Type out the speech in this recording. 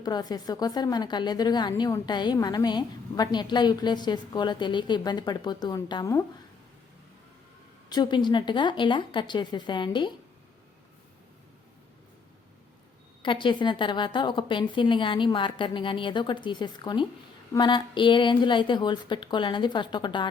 Process. ఒక్కోసారి మన కళ్ళెదురుగా అన్నీ ఉంటాయి, మనమే వాటిని ఎట్లా యూటిలైజ్ చేసుకోవాలో తెలియక ఇబ్బంది పడిపోతూ ఉంటాము. చూపించినట్టుగా ఇలా కట్ చేసేసేయండి. కట్ చేసిన తర్వాత ఒక పెన్సిల్ని కానీ మార్కర్ని కానీ ఏదో ఒకటి తీసేసుకొని మన ఏ రేంజ్లో అయితే హోల్స్ పెట్టుకోవాలనేది ఫస్ట్ ఒక డాట్.